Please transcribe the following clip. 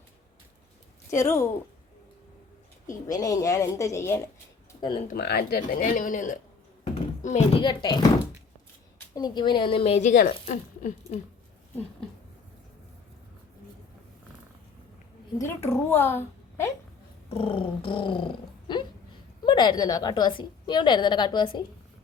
ചെറു, ഇവനെ ഞാൻ എന്ത് ചെയ്യാൻ? ഇതൊന്ന് മാറ്റട്ടെ, ഞാൻ ഇവനെ ഒന്ന് മെഴുകട്ടെ. എനിക്കിവനെ ഒന്ന് മെഴുകണം. എന്തൊരു ട്രൂവാ. ഏ, ഇവിടെ ആയിരുന്നടാ കാട്ടുവാസി, നീ എവിടെ ആയിരുന്നടാ കാട്ടുവാസി?